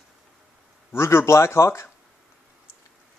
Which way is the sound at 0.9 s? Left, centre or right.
Left.